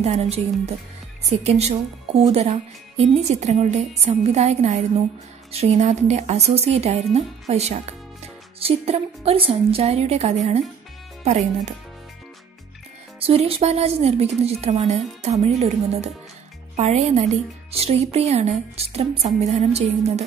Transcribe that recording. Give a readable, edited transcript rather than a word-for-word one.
സംവിധാനം ചെയ്യുന്നത്. Second show, കൂതറ എന്നീ ചിത്രങ്ങളുടെ സംവിധായകനായിരുന്നു ശ്രീനാഥിന്റെ അസോസിയേറ്റ് ആയിരുന്ന വൈശാഖ്. ചിത്രം ഒരു സഞ്ചാരിയുടെ കഥയാണ് പറയുന്നത്. സുരേഷ് ബാലാജി നിർമ്മിക്കുന്ന ചിത്രമാണ് തമിഴിലൊരുങ്ങുന്നത്. പഴയ നടി ശ്രീപ്രിയയാണ് ചിത്രം സംവിധാനം ചെയ്യുന്നത്.